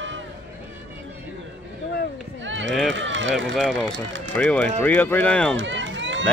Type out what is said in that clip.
Yep, that was out also. 3 away. 3 up, 3 down.